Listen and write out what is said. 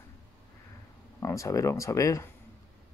Vamos a ver, vamos a ver.